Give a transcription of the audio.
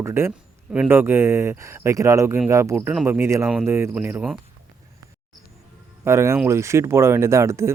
விட்டுட்டு விண்டோவுக்கு வைக்கிற அளவுக்கு கேப் விட்டு நம்ம மீதியெல்லாம் வந்து இது பண்ணியிருக்கோம். பாருங்கள், உங்களுக்கு ஷீட் போட வேண்டியதான் அடுத்து.